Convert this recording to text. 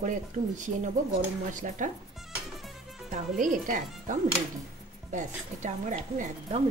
করে একটু মিশিয়ে নেব গরম মশলাটা, তাহলেই এটা একদম রেডি। ব্যাস, এটা আমার এখন একদম।